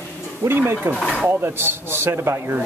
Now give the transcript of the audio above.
What do you make of all that's said about your